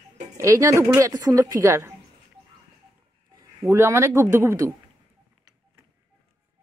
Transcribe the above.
এই জন্য তো গুলু এত সুন্দর ফিগার। গুলু আমাদের গুবদু গুবদু।